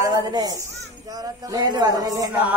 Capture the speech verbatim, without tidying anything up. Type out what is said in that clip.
వదిలే లేదు వదిలే.